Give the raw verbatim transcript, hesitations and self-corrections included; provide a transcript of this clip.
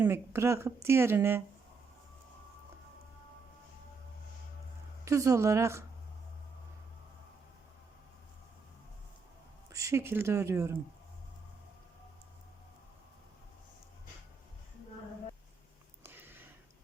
İlmek bırakıp diğerine düz olarak bu şekilde örüyorum.